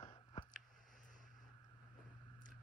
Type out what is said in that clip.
(no speech)